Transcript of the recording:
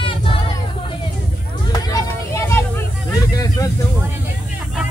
Dile que suelte, Hugo.